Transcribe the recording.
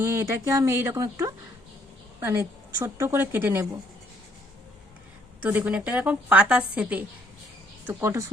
নিয়ে এটাকে আমি এইরকম একটু মানে ছোট্ট করে কেটে নেব। তো দেখুন একটা এরকম পাতার শেপে, তো কত।